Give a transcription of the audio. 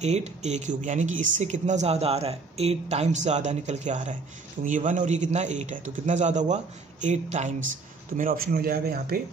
8a cube, यानी कि इससे कितना ज़्यादा आ रहा है, 8 टाइम्स ज़्यादा निकल के आ रहा है, क्योंकि ये 1 और ये कितना 8 है, तो कितना ज़्यादा हुआ 8 टाइम्स। तो मेरा ऑप्शन हो जाएगा यहाँ पे।